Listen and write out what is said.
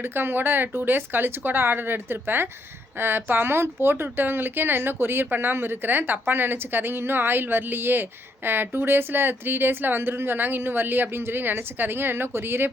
எடுக்காமல் கூட 2 டேஸ் கழித்து கூட ஆர்டர் எடுத்திருப்பேன். இப்போ அமௌண்ட் போட்டு விட்டவங்களுக்கே நான் இன்னும் கொரியர் பண்ணாமல் இருக்கிறேன். தப்பாக நினச்சிக்காதீங்க. இன்னும் ஆயில் வரலையே, 2 டேஸில் 3 டேஸில் வந்துருன்னு சொன்னாங்க, இன்னும் வரலையே அப்படின்னு சொல்லி நினச்சிக்காதீங்க. நான் இன்னும் கொரியரே.